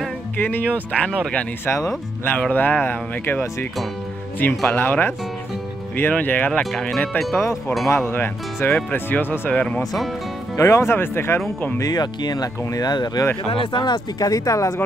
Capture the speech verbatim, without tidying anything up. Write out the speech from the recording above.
Qué niños tan organizados. La verdad, me quedo así con sin palabras. Vieron llegar la camioneta y todos formados, vean. Se ve precioso, se ve hermoso. Y hoy vamos a festejar un convivio aquí en la comunidad de Río de Jamapa. ¿Qué tal están las picaditas, las